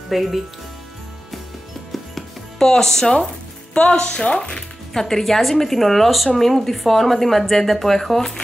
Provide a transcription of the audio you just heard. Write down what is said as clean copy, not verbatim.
Baby. Πόσο θα ταιριάζει με την ολόσωμή μου τη φόρμα, τη ματζέντα που έχω.